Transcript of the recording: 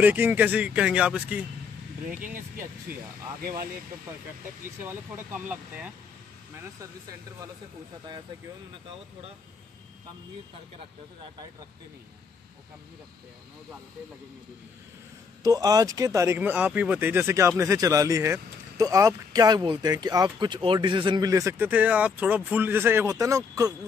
Breaking कैसी कहेंगे आप इसकी? ब्रेकिंग इसकी अच्छी है, आगे वाले एकदम परफेक्ट है, पीछे वाले थोड़े कम लगते हैं। मैंने सर्विस सेंटर वालों से पूछा था ऐसा क्यों, उन्होंने कहा वो थोड़ा कम ही करके रखते हैं, ज़्यादा टाइट रखते नहीं हैं, वो कम ही रखते हैं, उन्हें ज़्यादा तेज लगेंगे भी नहीं। तो आज के तारीख में आप ये बताइए, जैसे कि आपने इसे चला ली है, तो आप क्या बोलते हैं कि आप कुछ और डिसीजन भी ले सकते थे या आप थोड़ा फुल, जैसे एक होता है ना।